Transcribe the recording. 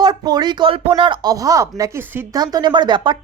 পরিকল্পনার অভাব নাকি সিদ্ধান্ত নেবার ব্যাপার?